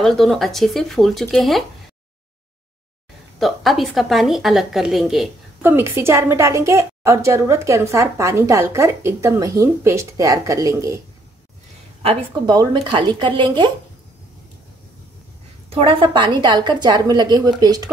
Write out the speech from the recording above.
चावल दोनों अच्छे से फूल चुके हैं। तो अब इसका पानी अलग कर लेंगे। तो मिक्सी जार में डालेंगे और ज़रूरत के अनुसार पानी डालकर एकदम महीन पेस्ट तैयार कर लेंगे। अब इसको बाउल में खाली कर लेंगे। थोड़ा सा पानी डालकर जार में लगे हुए पेस्ट को